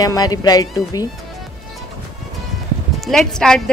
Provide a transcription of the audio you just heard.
हमारी bride to be. Let's start.